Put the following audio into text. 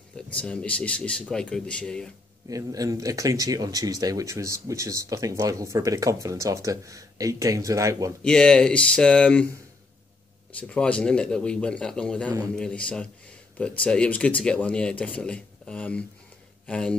But it's a great group this year, yeah. And a clean sheet on Tuesday, which is I think vital for a bit of confidence after 8 games without one. Yeah, it's surprising, isn't it, that we went that long without one, really. So, but it was good to get one, yeah, definitely. And.